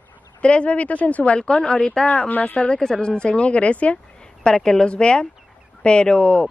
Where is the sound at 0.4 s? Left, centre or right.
Left.